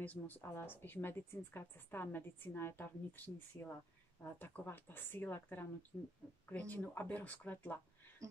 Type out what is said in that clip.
Ale spíš medicínská cesta a medicína je ta vnitřní síla, taková ta síla, která nutí květinu, aby rozkvetla.